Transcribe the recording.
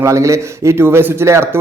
അല്ലെങ്കിൽ ഈ 2 വേ സ്വിച്ചിലെ എർത്ത്.